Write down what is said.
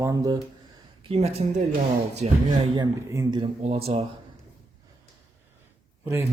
Qiymətində real alıcıya müəyyən bir endirim olacaq. Buraya.